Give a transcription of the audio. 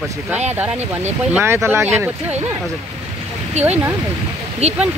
माया धरानी भन्ने पहिला माया त लाग्दैन थियो होइन? हजुर। कि होइन, गीत पनि।